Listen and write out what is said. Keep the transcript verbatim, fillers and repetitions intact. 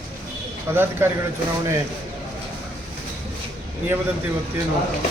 ಪದಾಧಿಕಾರಿಗಳ ಚುನಾವಣೆ ನಿಯಮದಂತೆ ಇವತ್ತೇನು.